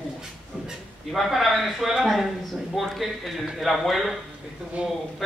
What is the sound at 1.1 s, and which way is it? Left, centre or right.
A man's voice, centre.